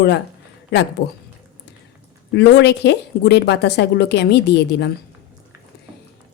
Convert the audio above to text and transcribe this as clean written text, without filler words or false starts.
রাখবো। লো রেখে গুড়ের বাতাসাগুলোকে আমি দিয়ে দিলাম।